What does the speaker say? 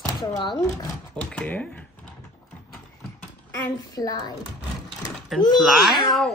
Trunk. Okay. And fly. And fly?